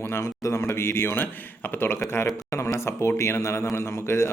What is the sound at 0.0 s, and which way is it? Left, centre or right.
A man's voice, left.